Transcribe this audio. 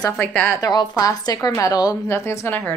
Stuff like that. They're all plastic or metal. Nothing's gonna hurt.